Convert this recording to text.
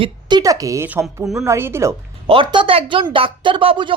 ভিত্তিটাকে সম্পূর্ণ নাড়িয়ে দিল। অর্থাৎ একজন ডাক্তারবাবু।